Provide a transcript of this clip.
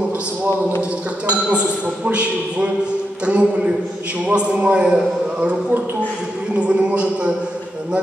Ми працювали над відкриттям консульства Польщі в Тернополі, що у вас немає аеропорту, відповідно, ви не можете.